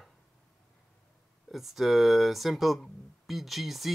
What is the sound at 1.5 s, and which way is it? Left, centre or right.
Speech, centre.